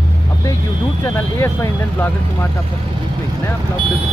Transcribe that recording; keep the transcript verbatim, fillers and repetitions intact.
अपने YouTube channel A S Y Indian blogger के माध्यम आप सबके बीच में एक नया ब्लॉग वीडियो।